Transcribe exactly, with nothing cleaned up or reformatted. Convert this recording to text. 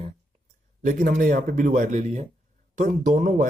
लेकिन हमने यहाँ पे ब्लू वायर ले ली है। तो उन दोनों वायर।